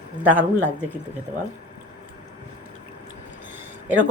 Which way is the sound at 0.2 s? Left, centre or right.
Centre.